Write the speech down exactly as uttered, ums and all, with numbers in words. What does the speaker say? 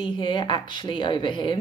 Here actually over him.